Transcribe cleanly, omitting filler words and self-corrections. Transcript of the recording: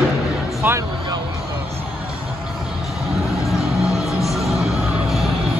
Finally got one of those.